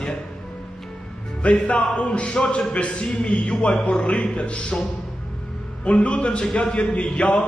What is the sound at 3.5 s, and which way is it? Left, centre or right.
Speech, centre.